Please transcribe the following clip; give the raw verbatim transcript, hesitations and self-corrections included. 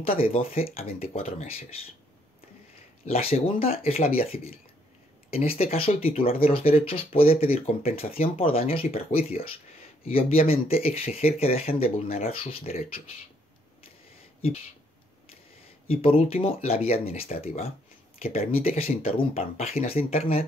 De doce a veinticuatro meses. La segunda es la vía civil. En este caso, el titular de los derechos puede pedir compensación por daños y perjuicios y, obviamente, exigir que dejen de vulnerar sus derechos. Y, y por último, la vía administrativa, que permite que se interrumpan páginas de Internet.